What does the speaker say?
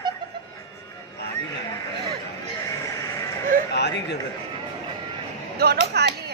आरी लानी पड़ेगी, आरी जरूरत। दोनों खाली।